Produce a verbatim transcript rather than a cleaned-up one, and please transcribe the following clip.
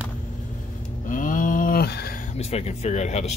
Uh, let me see if I can figure out how to